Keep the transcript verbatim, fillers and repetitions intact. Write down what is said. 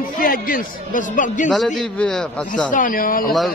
فيها الجنس بس بقى جنس بلدي في حسان. حسان يا الله. الله.